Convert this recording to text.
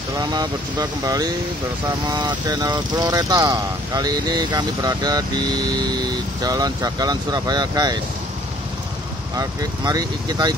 Selamat berjumpa kembali bersama channel Floreta. Kali ini kami berada di Jalan Jagalan Surabaya, guys. Mari kita